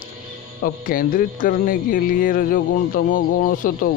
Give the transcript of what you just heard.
अब केंद्रित करने के लिए रजोगुण, तमोगुण और सतोगुण।